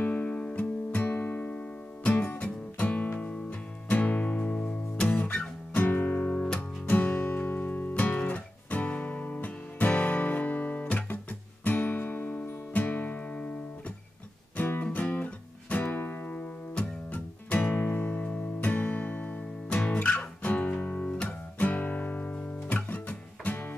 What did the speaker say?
(no speech)